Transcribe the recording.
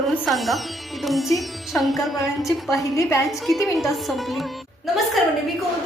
करून सांगा की तुमची शंकरपाळ्यांची पहिली बॅच किती मिनिटात संपली. नमस्कार, म्हणजे मी कोमल.